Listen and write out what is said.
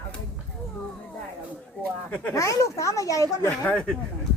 ไหนลูกสาวมาใหญ่คนไหน